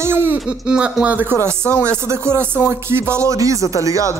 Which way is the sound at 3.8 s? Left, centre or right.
Right.